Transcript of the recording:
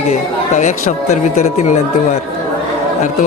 তাও এক সপ্তাহের ভিতরে 3 লাইন তোমার। আর তোমার।